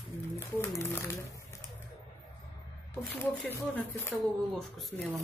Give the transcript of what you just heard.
Не полные они были. В общем, в общей сложности столовую ложку смело.